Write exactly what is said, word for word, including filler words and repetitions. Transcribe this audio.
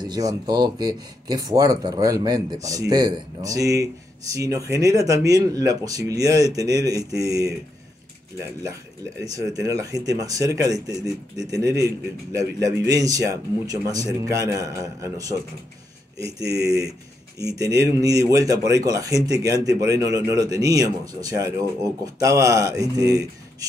Se llevan todo, qué, qué fuerte realmente para Sí, ustedes, ¿no? Sí, sí, nos genera también la posibilidad de tener este, la, la- la- eso de tener la gente más cerca, de, de- de tener el- la, la vivencia mucho más cercana a, a nosotros. Este, y tener un ida y vuelta por ahí con la gente que antes por ahí no lo, no lo teníamos. O sea, o, o costaba este,